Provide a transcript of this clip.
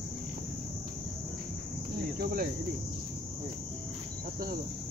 Coba le, ini. Atas apa?